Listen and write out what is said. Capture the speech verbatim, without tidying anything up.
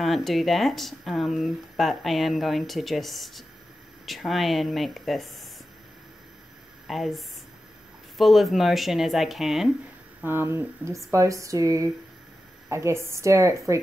Can't do that, um, but I am going to just try and make this as full of motion as I can. Um, you're supposed to, I guess, stir it frequently.